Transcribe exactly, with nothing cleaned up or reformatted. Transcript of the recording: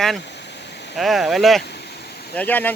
น เออไปเลย เดี๋ยวย่านำ